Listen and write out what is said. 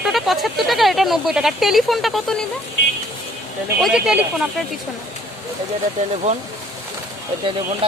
ওটা 75 টাকা, এটা 90 টাকা। টেলিফোনটা কত নেবে? ওই যে টেলিফোন আপনার পিছনে। এই যে এটা টেলিফোন, এই টেলিফোনটা।